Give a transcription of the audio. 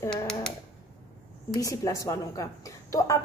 BC plus वालों का। तो अब।